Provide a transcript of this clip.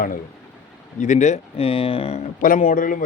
ഇതിന്റെ പല മോഡലുകളും.